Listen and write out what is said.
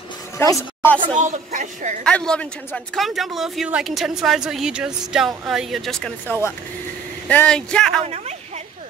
That was awesome. From all the pressure. I love intense rides. Comment down below if you like intense rides or you just don't. You're just gonna throw up. Yeah. Oh, now my head hurts.